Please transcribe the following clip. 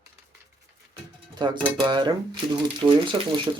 Так, заберемо, підготуємося, тому що.